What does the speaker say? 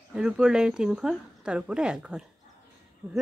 এর উপর লাইনে 3 ঘর, তার উপরে 1 ঘর।